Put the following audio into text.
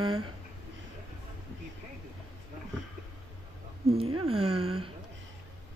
Yeah.